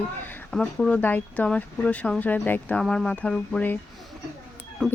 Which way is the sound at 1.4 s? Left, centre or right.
Left.